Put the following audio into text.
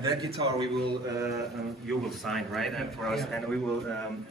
That guitar you will sign, right? And for us, and we will.